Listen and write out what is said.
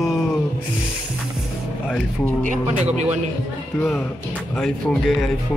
iPhone. Cantik lah, pandai kau beli warna. Tu lah. iPhone geng, iPhone.